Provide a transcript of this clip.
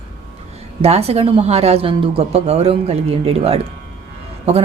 దాసగణు మహారాజునందు గొప్ప గౌరవం కలిగి ఉండేవాడు.